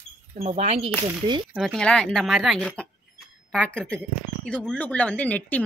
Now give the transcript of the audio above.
நம்ம வாங்கிக்கிட்டு வந்து பார்த்தீங்களா, இந்த மாதிரி தான் இருக்கும் பார்க்குறதுக்கு. இது உள்ளுக்குள்ளே வந்து நெட்டி.